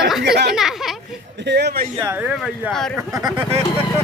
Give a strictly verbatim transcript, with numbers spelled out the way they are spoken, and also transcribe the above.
लेना है। ए भैया, ए भैया। और।